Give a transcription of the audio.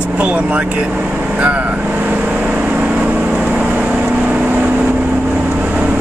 Pulling like it.